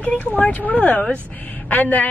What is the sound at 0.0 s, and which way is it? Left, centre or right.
A woman's voice, left.